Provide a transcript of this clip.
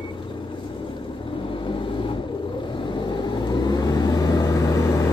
(no speech)